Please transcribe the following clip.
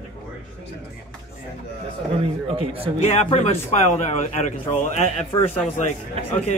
Well, I mean, okay, so Yeah, I pretty much spiraled out of control. At first, I was like, okay,